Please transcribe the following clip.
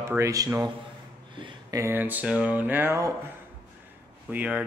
Operational. And so now we are